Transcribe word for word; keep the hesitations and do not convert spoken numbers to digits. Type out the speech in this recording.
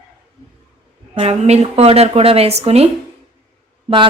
Milk powder కూడా వేసుకుని బాగా.